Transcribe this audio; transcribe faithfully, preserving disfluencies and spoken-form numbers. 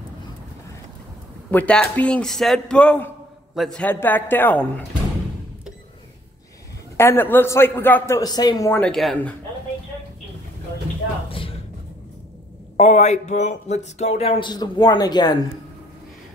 With that being said, bro, let's head back down. And it looks like we got the same one again. Elevator is going down. Alright, bro, let's go down to the one again.